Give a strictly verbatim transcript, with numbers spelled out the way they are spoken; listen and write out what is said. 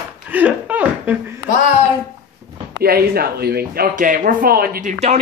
Bye. Yeah, he's not leaving. Okay, we're following you, dude. Don't.